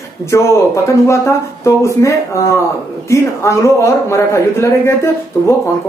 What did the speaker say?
जो पतन हुआ था तो उसमें तीन आंग्लो और मराठा युद्ध लड़े गए थे, तो वो कौन कौन?